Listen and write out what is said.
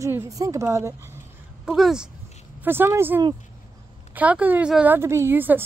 If you think about it, because for some reason calculators are allowed to be used at